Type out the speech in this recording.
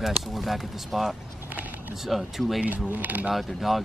Guys, so we're back at the spot. This, two ladies were walking by with their dog.